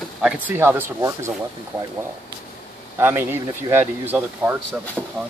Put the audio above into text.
I could see how this would work as a weapon quite well. I mean, even if you had to use other parts of it to punch.